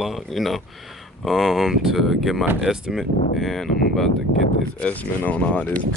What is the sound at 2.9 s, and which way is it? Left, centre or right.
Speech, centre.